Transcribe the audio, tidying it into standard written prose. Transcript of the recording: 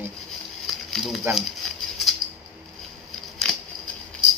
ดูกัน